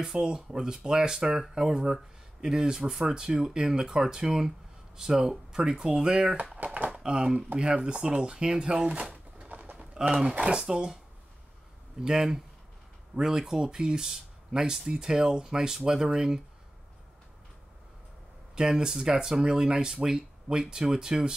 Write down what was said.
Rifle or this blaster, however it is referred to in the cartoon. So pretty cool there. We have this little handheld pistol. Again, really cool piece. Nice detail, nice weathering. Again, this has got some really nice weight to it too.